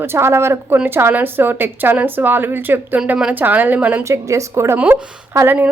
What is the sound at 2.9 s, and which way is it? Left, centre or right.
Speech, centre.